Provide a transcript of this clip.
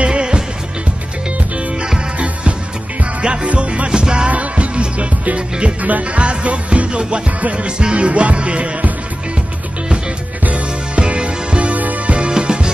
Got so much style in you strutting. Get my eyes off you know what when I see you walking.